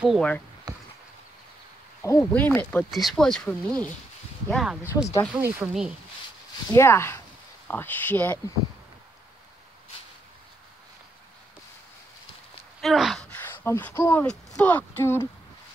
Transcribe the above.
4. Oh, wait a minute, but this was for me. Yeah, this was definitely for me. Yeah. Oh, shit. Ugh, I'm strong as fuck, dude.